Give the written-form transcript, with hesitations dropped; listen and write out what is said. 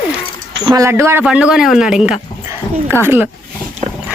మా లడ్డువాడ పండుగనే ఉన్నాడు ఇంకా కారులో.